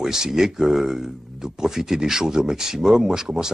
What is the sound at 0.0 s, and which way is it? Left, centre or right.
Speech, centre.